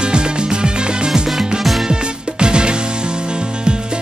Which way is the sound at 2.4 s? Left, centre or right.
Right.